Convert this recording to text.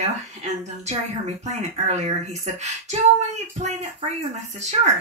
And Jerry heard me playing it earlier, and he said, "Do you want me to play that for you?" And I said, "Sure."